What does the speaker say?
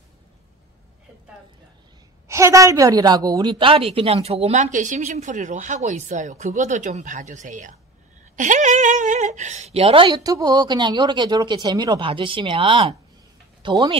해달별이라고 우리 딸이 그냥 조그맣게 심심풀이로 하고 있어요. 그것도 좀 봐주세요. 여러 유튜브 그냥 요렇게 저렇게 재미로 봐주시면 도움이.